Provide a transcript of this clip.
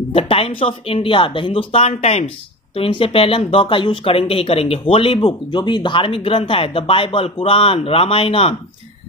The Times of India, the Hindustan Times, तो इनसे पहले हम द का यूज करेंगे ही करेंगे। होली बुक, जो भी धार्मिक ग्रंथ है, the Bible, Quran, Ramayana.